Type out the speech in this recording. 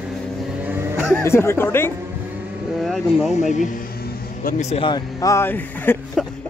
Is it recording? I don't know, maybe. Let me say hi. Hi.